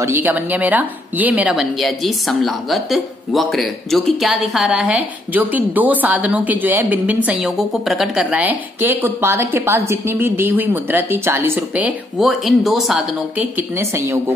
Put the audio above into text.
और ये क्या बन गया मेरा, ये मेरा बन गया जी समलागत वक्र, जो कि क्या दिखा रहा है, जो कि दो साधनों के जो है भिन्न भिन्न संयोगों को प्रकट कर रहा है कि एक उत्पादक के पास जितनी भी दी हुई मुद्रा थी 40 रुपए, वो इन दो साधनों के कितने संयोगों।